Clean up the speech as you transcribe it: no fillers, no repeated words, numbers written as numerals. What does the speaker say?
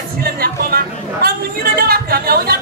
Si le mia kpɔ ma, enu nyui ɖe dze va ke miawo ya.